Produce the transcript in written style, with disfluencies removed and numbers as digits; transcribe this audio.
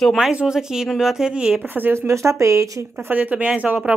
Que eu mais uso aqui no meu ateliê pra fazer os meus tapetes, pra fazer também as aulas pra